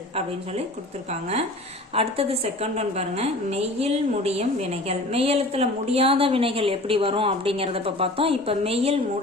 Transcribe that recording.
அப்படின்னு சொல்லி கொடுத்துருக்காங்க. அடுத்தது செகண்ட் ஒன் பாருங்க, மெய்யில் முடியும் வினைகள். மெய்யெழுத்துல முடியாத வினைகள் எப்படி வரும் அப்படிங்கிறத இப்போ பார்த்தோம். இப்போ மெய்யில்